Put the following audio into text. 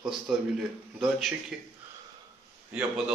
Поставили датчики. Я подал.